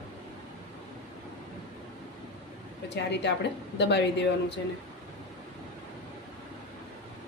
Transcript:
પછી આ રીતે આપણે દબાવી દેવાનું છે એને.